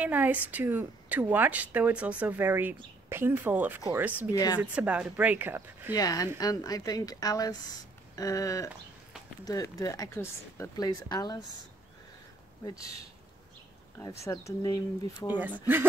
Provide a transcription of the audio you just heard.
Nice to watch, though it's also very painful, of course, because it's about a breakup. Yeah, and I think Alice, the actress that plays Alice, which I've said the name before, Yes.